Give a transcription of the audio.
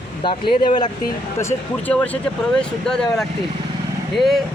दाखले द्यावे लागतील, तसेच पुढच्या वर्षाचे प्रवेशसुद्धा द्यावे लागतील. हे.